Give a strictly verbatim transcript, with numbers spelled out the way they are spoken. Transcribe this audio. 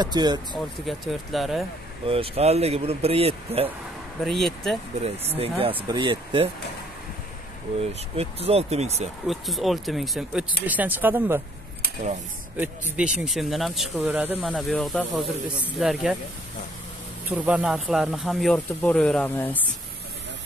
To'rt. Oltiga to'rtlari. Xo'sh, qalinligi buni bir yetti. Bir yetti. Bir stenkasi bir yetti. Xo'sh, o'ttiz olti ming so'm. O'ttiz olti ming so'm. O'ttiz beshdan chiqadimi bu? Ko'ramiz. O'ttiz besh ming so'mdan ham chiqaveradi. Mana bu yoqda hozir biz sizlarga turba narxlarini ham yoritib boraveramiz.